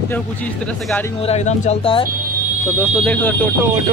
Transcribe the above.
कुछ इस तरह से गाड़ी घोड़ा एकदम चलता है। तो दोस्तों देख सकते हो टोटो वोटो।